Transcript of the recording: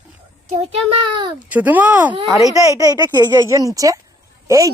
ছোট মাম। ছোট মাম। আর এইটা এটা এটা কি? এই যে নিচে এই।